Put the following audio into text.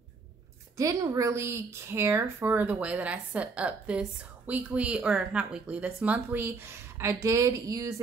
Didn't really care for the way that I set up this weekly, or not weekly, this monthly. I did use